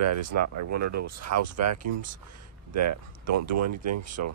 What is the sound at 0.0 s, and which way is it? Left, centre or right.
Speech, right.